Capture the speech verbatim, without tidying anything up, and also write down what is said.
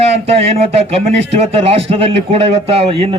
ಅಂತ ಏನ್ ಇವತ್ತ ಕಮ್ಯುನಿಸ್ಟ್ ಇವತ್ತ ರಾಷ್ಟ್ರದಲ್ಲಿ ಕೂಡ ಇವತ್ತ ಏನು.